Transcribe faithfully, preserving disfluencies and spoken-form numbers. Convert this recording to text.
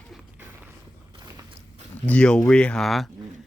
เหยี่ยวเวหา